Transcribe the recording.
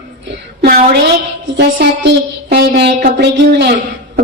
मावळे, तिच्यासाठी काही नवे कपडे घेऊन या.